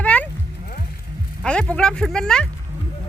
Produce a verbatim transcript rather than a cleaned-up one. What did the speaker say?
আরে প্রোগ্রাম শুনবেন না?